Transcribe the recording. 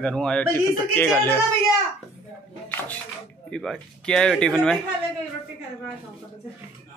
घरों आया टिफिन तो क्या खा लिया? भैया। ये बात क्या है टिफिन में? रोटी खा ले, रोटी खा ले।